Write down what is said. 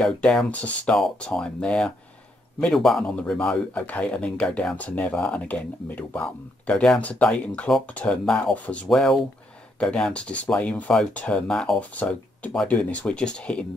Go down to start time there, middle button on the remote, okay, and then go down to never, and again middle button. Go down to date and clock, turn that off as well. Go down to display info, turn that off. So by doing this, we're just hitting